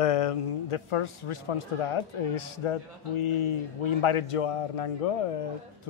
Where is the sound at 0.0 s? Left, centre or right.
Left.